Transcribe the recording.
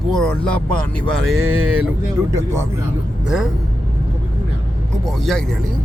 ကိုတော့လှပနေပါတယ်လို့တိုးတက်သွားပြီလို့ဟမ် ကိုပြီးကူနေရ ဟုတ်ပါရိုက်နေလေ။